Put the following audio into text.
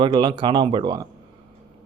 அவர்கள்லாம் காணாமல் போயிடுவாங்க.